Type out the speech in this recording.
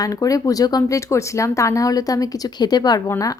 স্নান করে পুজো কমপ্লিট করছিলাম, তা না হলে তো আমি কিছু খেতে পারবো না।